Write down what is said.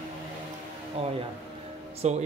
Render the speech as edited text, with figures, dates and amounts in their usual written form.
Oh yeah. So